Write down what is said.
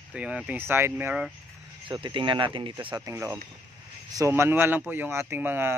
Ito yung ating side mirror. So titingnan natin dito sa ating loob. So manual lang po yung ating mga